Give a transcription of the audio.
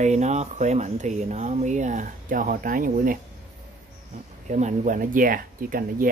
Nó khỏe mạnh thì nó mới cho hoa trái nha quý anh em. Khỏe mạnh và nó già, chỉ cần nó già.